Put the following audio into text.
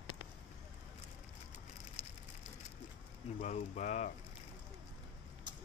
Lumba-lumba.